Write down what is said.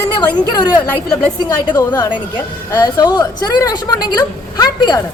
തന്നെ ഭയങ്കര ഒരു ലൈഫിലെ ബ്ലെസ്സിങ് ആയിട്ട് തോന്നുകയാണ് എനിക്ക്. സോ ചെറിയൊരു വിഷമമുണ്ടെങ്കിലും ഹാപ്പിയാണ്.